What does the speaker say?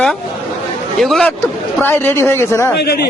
এগুলা তো প্রায় রেডি হয়ে গেছে না?